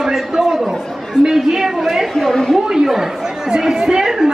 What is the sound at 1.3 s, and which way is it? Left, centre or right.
Speech, centre.